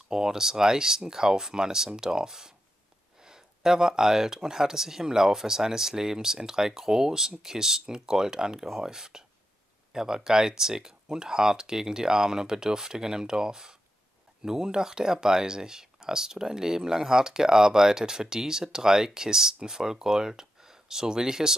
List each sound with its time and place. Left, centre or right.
0.1 s speech: centre